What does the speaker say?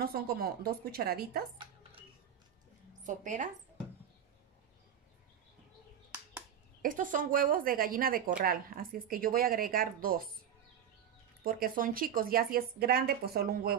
Son como 2 cucharaditas soperas. Estos son huevos de gallina de corral, así es que yo voy a agregar 2, porque son chicos. Ya si es grande, pues solo un huevo.